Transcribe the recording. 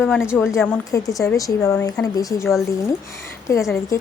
মানে ঝোল যেমন খেতে চাইবে সেইভাবে আমি এখানে বেশি জল দিইনি, ঠিক আছে। আর এদিকে।